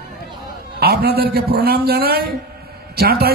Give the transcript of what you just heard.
আপনাদেরকে প্রণাম জানাই। চাটাই।